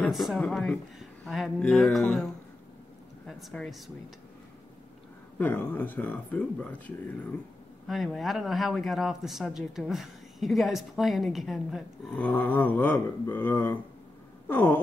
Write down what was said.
That's so funny. I had no clue. That's very sweet. Well, that's how I feel about you, you know. Anyway, I don't know how we got off the subject of you guys playing again, but... I love it, but oh.